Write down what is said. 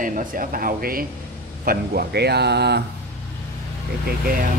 Nó sẽ vào cái phần của cái.